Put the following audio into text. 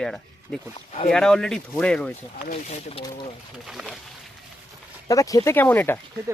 পেয়ারা দেখুন, পেয়ারা অলরেডি ধরে রয়েছে। আরো এই সাইডে বড় বড় আছে। দাদা খেতে কেমন এটা? খেতে?